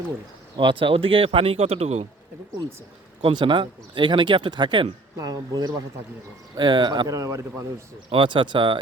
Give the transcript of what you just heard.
ও আচ্ছা, ওদিকে পানি কতটুকু? একটু কমছে। কমছে না? এখানে কি আপনি থাকেন? না, আমার বোনের বাসা থাকি এখন। গ্রামের বাড়িতে পানি উঠছে। ও আচ্ছা আচ্ছা।